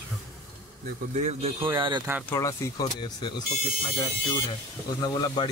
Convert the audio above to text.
देखो देव, देखो यार यथार्थ, थोड़ा सीखो देव से, उसको कितना ग्रेटिट्यूड है। उसने बोला।